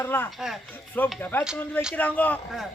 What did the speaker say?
Soap டபாத்து வந்து வைக்கிறாங்க.